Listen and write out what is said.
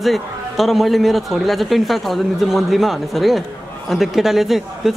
चाहिँ तर मैले मेरो छोरीलाई चाहिँ 25,000 दिन्छु मन्थलीमा भनेछ अरे क्या। अनि त्यो केटाले चाहिँ त्यो।